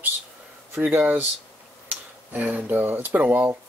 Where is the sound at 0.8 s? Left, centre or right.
Right.